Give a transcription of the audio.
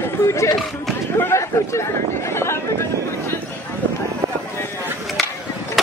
Pooches. We're not pooches. We're going to pooches.